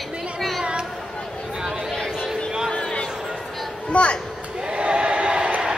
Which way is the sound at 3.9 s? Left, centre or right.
Left.